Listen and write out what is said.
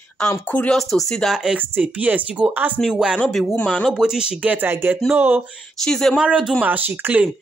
I'm curious to see that ex tape. Yes, you go ask me why. I no be woman, I no be wetin she get, I get. No, she's a married woman, as she claim.